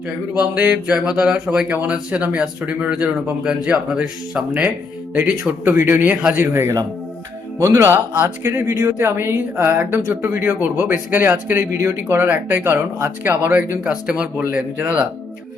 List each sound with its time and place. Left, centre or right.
0.3 s speech: centre
5.1 s speech: right